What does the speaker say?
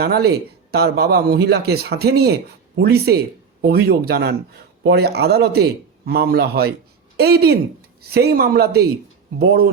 জানালে তার বাবা মহিলাকে সাথে নিয়ে পুলিশে অভিযোগ জানান। পরে আদালতে মামলা হয়। এই দিন সেই মামলাতেই বড়।